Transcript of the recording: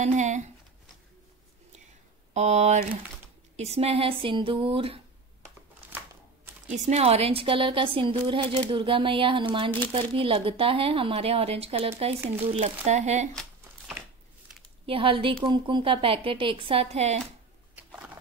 है। और इसमें है सिंदूर, इसमें ऑरेंज कलर का सिंदूर है जो दुर्गा मैया हनुमान जी पर भी लगता है। हमारे ऑरेंज कलर का ही सिंदूर लगता है। ये हल्दी कुमकुम का पैकेट एक साथ है।